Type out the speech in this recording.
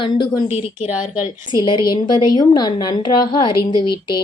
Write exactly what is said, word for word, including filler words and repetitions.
கண்டு கொண்டிருக்கிறார்கள் சிலர் என்பதையும் நான் நன்றாக அறிந்து விட்டேன்.